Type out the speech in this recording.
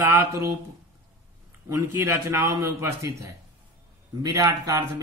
उदात्त रूप उनकी रचनाओं में उपस्थित है। विराट का अर्थ।